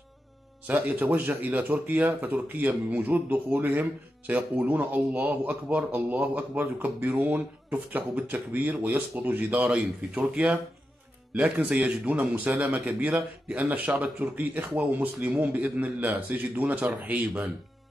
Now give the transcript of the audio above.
سيتوجه إلى تركيا، فتركيا بموجود دخولهم سيقولون الله أكبر الله أكبر، يكبرون، تفتح بالتكبير ويسقط جدارين في تركيا. لكن سيجدون مسالمة كبيرة لأن الشعب التركي إخوة ومسلمون بإذن الله، سيجدون ترحيبا.